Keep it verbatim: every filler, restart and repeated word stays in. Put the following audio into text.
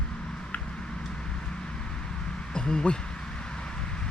โอ้ย